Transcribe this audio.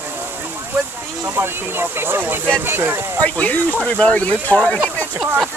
Somebody came up to her one day and said, "Well, you used to be married to Mitch Parker." Mitch Parker.